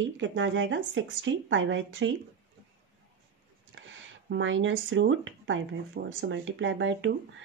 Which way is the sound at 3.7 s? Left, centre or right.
Right.